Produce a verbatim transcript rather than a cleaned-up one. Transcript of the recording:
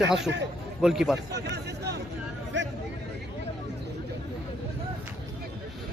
Hasu goalkeeper.